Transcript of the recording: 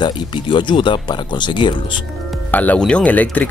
Y pidió ayuda para conseguirlos. A la Unión Eléctrica.